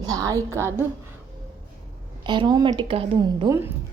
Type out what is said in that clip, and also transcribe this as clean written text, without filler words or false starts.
ಲಾಯ್ಕ್ ಆದ್ ಅರೋಮೆಟಿಕ್ ಆದ್ ಉಂಡು.